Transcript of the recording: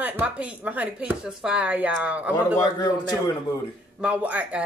My honey peach is fire, y'all. What the white girl with two in the booty? My white.